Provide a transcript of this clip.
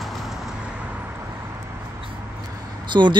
So